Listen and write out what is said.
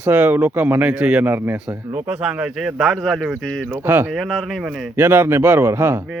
असं लोक म्हणायचे येणार नाही असं? लोक सांगायचे, दाट झाली होती, लोक येणार नाही म्हणे. येणार नाही, बरोबर. मी.